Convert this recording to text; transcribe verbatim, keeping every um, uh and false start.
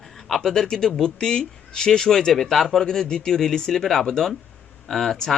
আপনাদের কিন্তু ভর্তি শেষ হয়ে যাবে, তারপরে কিন্তু দ্বিতীয় রিলিজ স্লিপের আবেদন ছাড়।